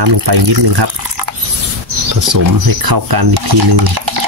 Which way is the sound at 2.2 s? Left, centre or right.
Right.